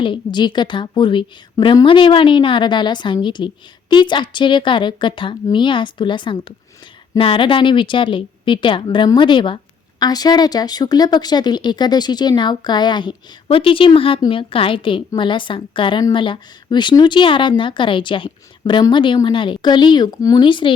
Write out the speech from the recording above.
जी कथा पूर्वी ब्रह्मदेवाने नारदाला सांगितली तीच आश्चर्यकारक कथा मी आज तुला सांगतो. नारदाने विचारले, पित्या ब्रह्मदेवा, आषाढाच्या शुक्ल पक्षातील एकादशीचे नाव काय आहे व तिचे महात्म्य काय ते मला सांग, कारण मला विष्णूची आराधना करायची आहे. ब्रह्मदेव म्हणाले, कलियुग मुनिश्रेष्ठ.